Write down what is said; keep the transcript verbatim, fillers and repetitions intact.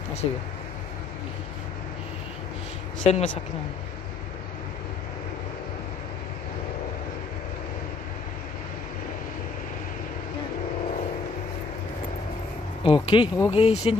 Ah, sige. Send mo sa akin. Okay, okay, send.